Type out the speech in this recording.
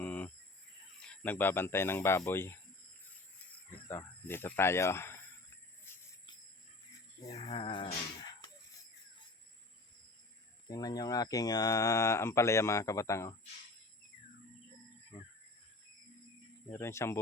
Nagbabantay ng baboy. Dito tayo. Yan. Tingnan niyo ang aking ampalaya, mga kabatang. Oh. Meron siyang